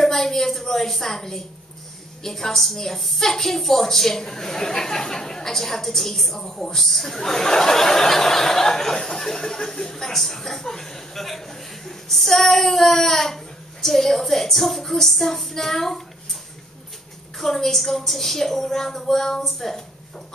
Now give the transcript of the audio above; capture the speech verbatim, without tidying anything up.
Remind me of the royal family. You cost me a feckin' fortune. And you have the teeth of a horse. Thanks. So, uh, do a little bit of topical stuff now. Economy's gone to shit all round the world, but